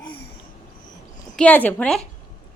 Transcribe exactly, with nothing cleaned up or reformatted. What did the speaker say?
কি আছে ফোনে?